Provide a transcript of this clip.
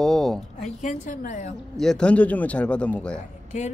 아니, 괜찮아요. 얘 던져주면 잘 받아 먹어요.